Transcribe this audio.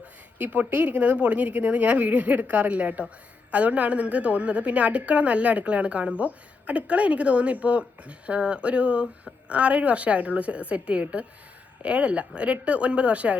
ഈ പൊട്ടിയിരിക്കുന്നതും പൊളിഞ്ഞിരിക്കുന്നതും ഞാൻ വീഡിയോ എടുക്കാറില്ല കേട്ടോ. അതുകൊണ്ടാണ് നിങ്ങൾക്ക് തോന്നുന്നത്. പിന്നെ അടുക്കള നല്ല അടുക്കളയാണ് കാണുമ്പോൾ. അടുക്കള എനിക്ക് തോന്നുന്നു ഇപ്പോൾ ഒരു 6-7 വർഷമായിട്ടുള്ളൂ സെറ്റ് ചെയ്തിട്ട്. 7 അല്ല, ഒരു 8-9 വർഷമായിട്ട്.